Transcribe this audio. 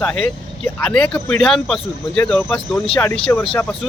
आहे की अनेक पिढ्यांपासून, म्हणजे जवळपास 200-250 वर्षापासून.